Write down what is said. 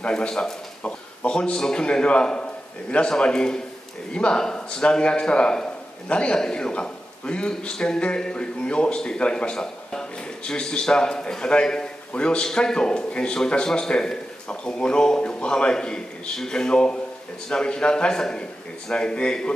なりました。本日の訓練では、皆様に今津波が来たら何ができるのかという視点で取り組みをしていただきました。抽出した課題、これをしっかりと検証いたしまして、今後の横浜駅周辺の津波避難対策につなげていく。